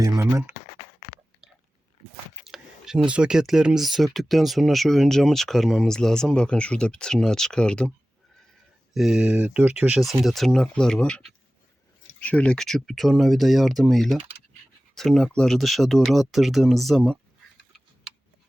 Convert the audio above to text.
Hemen. Şimdi soketlerimizi söktükten sonra şu ön camı çıkarmamız lazım. Bakın şurada bir tırnağı çıkardım. Dört köşesinde tırnaklar var. Şöyle küçük bir tornavida yardımıyla tırnakları dışa doğru attırdığınız zaman.